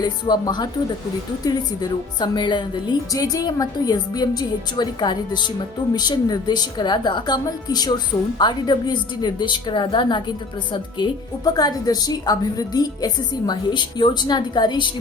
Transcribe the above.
ಬೆಳೆಸುವ ಮಹತ್ವದ ಕುರಿತು ತಿಳಿಸಿದರು. ಸಮ್ಮೇಳನದಲ್ಲಿ ಜೆಜೆಎಂ ಮತ್ತು ಎಸ್ಬಿಎಂಜಿ ಹೆಚ್ಚುವರಿ ಕಾರ್ಯದರ್ಶಿ ಮತ್ತು ಮಿಷನ್ ನಿರ್ದೇಶಕರಾದ ಕಮಲ್ ಕಿಶೋರ್ ಸೋನ್, ಆರ್ಡಿಡಬ್ಲ್ಯೂಎಸ್ಡಿ ನಿರ್ದೇಶಕರಾದ ನಾಗೇಂದ್ರ ಪ್ರಸಾದ್ ಕೆ, ಉಪ ಕಾರ್ಯದರ್ಶಿ ಅಭಿವೃದ್ಧಿ ಎಸ್ಸಿ ಮಹೇಶ್, ಯೋಜನಾಧಿಕಾರಿ ಶ್ರೀ.